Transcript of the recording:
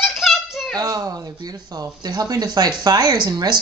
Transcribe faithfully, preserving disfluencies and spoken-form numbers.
Oh, they're beautiful. They're helping to fight fires and rescue.